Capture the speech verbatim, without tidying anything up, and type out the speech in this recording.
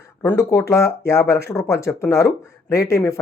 రెండు కోట్ల యాభై లక్షల రూపాయలు చెప్తున్నారు. రేట్ ఏమి.